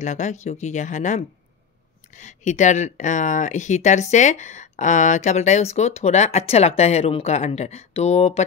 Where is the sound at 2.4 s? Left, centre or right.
Left.